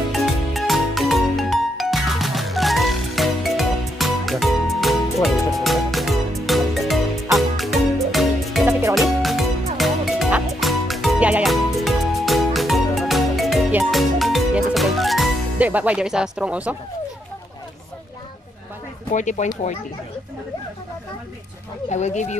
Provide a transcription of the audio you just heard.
Ah. Is that pepperoni? Huh? Yeah. Yes. Yes, it's okay. There, but why there is a strong also? 40.40. I will give you.